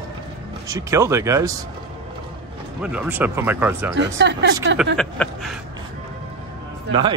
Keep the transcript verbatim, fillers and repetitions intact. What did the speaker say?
She killed it, guys. I'm, gonna, I'm just gonna put my cards down, guys. I'm just kidding. Nice.